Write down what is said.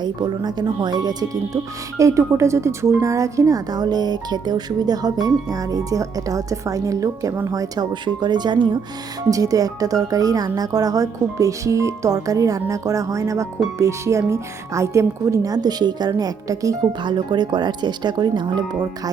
বলো না কেন হয়ে গেছে, কিন্তু এইটুকুটা যদি ঝোল না রাখি না তাহলে খেতে অসুবিধা হবে। আর এই যে এটা হচ্ছে ফাইনাল লুক, কেমন হয়েছে অবশ্যই করে জানিও। যেহেতু একটা তরকারি রান্না করা হয়, খুব বেশি তরকারি রান্না করা হয় না বা খুব বেশি আমি আইটেম করি না, তো সেই কারণে একটাকেই খুব ভালো করে করার চেষ্টা করি, না হলে বর খায়।